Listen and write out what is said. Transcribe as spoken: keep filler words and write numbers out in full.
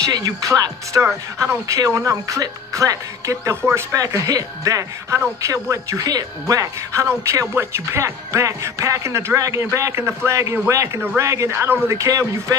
Shit you clap start. I don't care when I'm clip clap. Get the horse back and hit that. I don't care what you hit whack. I don't care what you pack back. Packing the dragon, backing the flag and whacking the ragging. I don't really care when you fat.